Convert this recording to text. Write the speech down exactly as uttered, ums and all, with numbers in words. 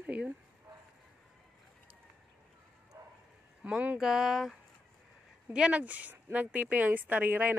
Ayun. Mangga. Diyan nag nagtiping ang istariray.